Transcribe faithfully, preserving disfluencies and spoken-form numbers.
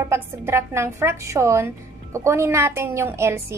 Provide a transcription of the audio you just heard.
Pag-subtract ng fraction, kukunin natin yung L C.